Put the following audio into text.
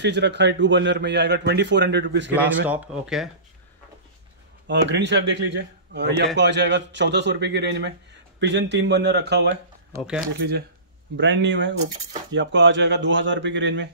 Fridge रखा है 2 burner में, ये आएगा 2400 रुपीज़ की रेंज में। Top, okay. Green chef देख लीजिए, ये आपको आ जाएगा 1400 रुपये की रेंज में। पिजन 3 बर्नर रखा हुआ है, देख लीजिए, ब्रांड न्यू है वो, ये आपको आ जाएगा 2000 रुपये की रेंज में।